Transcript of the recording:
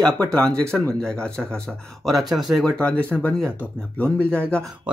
आपका ट्रांजेक्शन बन जाएगा अच्छा खासा, और अच्छा खासा एक बार ट्रांजेक्शन बन गया तो अपने आप लोन मिल जाएगा। और।